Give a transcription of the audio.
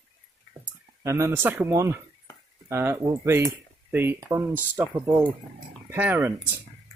And then the second one will be the Unstoppable Parent.